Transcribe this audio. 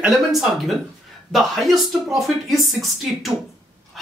Elements are given. The highest profit is 62.